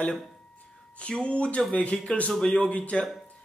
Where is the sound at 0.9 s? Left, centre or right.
Left.